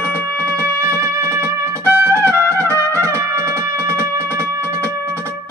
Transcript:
(no speech)